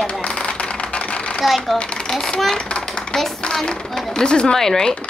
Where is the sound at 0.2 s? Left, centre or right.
Left.